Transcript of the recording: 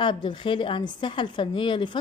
عبد الخالق عن الساحة الفنية لفترة.